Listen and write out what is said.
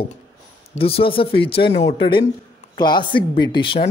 This was a feature noted in classic British.